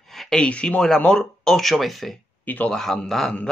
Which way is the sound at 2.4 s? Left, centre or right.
Left.